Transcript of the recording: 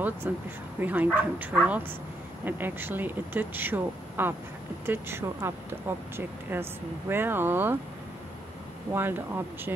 And behind chemtrails, and actually it did show up. It did show up the object as well, while the object.